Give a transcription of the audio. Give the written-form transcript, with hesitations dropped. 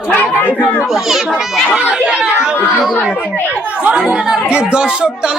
কি দর্শক তালি।